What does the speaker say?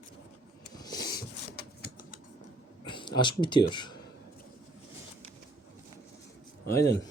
Aşk bitiyor. Aynen.